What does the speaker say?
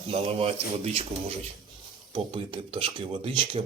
Наливати водичку, можуть попити пташки водички.